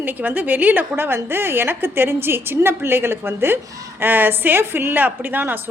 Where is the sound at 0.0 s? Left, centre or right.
Right.